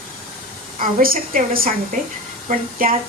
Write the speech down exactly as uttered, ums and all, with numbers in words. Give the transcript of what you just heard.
आवश्यक तेवढं सांगते, पण त्यात.